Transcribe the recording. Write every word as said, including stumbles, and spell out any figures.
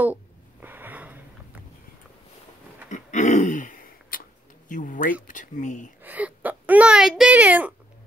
You raped me. No, I didn't.